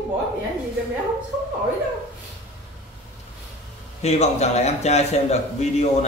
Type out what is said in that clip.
Bỏ mẹ gì là mẹ không sống nổi đâu. Hy vọng rằng là em trai xem được video.